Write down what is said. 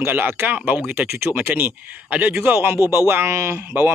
Penggalak akar, baru kita cucuk macam ni. Ada juga orang buh bawang.